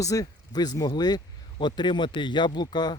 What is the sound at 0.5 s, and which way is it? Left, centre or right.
Speech, left.